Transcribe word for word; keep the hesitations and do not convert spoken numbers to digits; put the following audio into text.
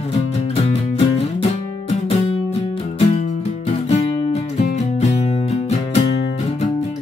(no speech)